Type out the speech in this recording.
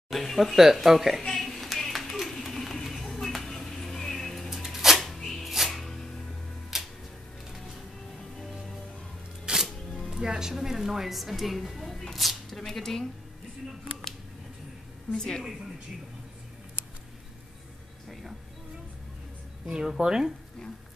What the? Okay. Yeah, it should have made a noise, a ding. Did it make a ding? Let me see it. There you go. Is it recording? Yeah.